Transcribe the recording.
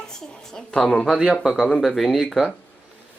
Tamam, hadi yap bakalım, bebeğini yıka.